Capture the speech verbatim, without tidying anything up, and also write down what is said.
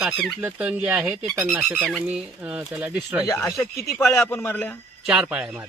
काकडीतलं तण जे आहे ते तणनाशकानं मी अं, त्याला डिस्ट्रॉय. म्हणजे अशा किती पाळ्या आपण मारल्या? चार पाळ्या मारल्या.